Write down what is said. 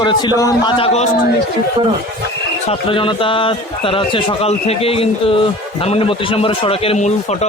করেছিল 5 আগস্ট। ছাত্র জনতা তারা হচ্ছে সকাল থেকেই কিন্তু ধানমন্ডি 32 নম্বরের সড়কের মূল ফটক।